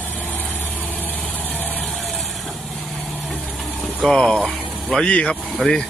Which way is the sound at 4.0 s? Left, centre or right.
Centre.